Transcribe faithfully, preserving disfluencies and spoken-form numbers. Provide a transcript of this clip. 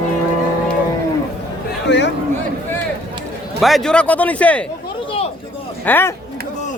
ভাই জোড়া কত নিছে? হ্যাঁ।